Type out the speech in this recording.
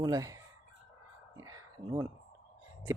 นู่นเลย ถึงนู่น